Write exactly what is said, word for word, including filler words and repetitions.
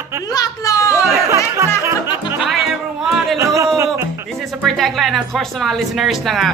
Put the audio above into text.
Lotlot! Hi everyone! Hello! This is Super Tekla and of course sa mga listeners ng uh,